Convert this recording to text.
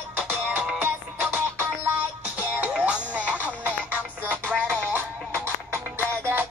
That's the way I like it. 원해, 혼내, I'm so ready. 그래, 그래,